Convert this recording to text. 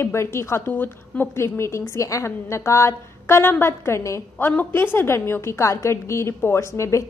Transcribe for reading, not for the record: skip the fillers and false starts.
बरकी खतूत, मुख्तलिफ मीटिंग्स के अहम नकात कलमबंद करने और मुख्तलिफ सरगर्मियों की कारकर्दगी रिपोर्ट्स में।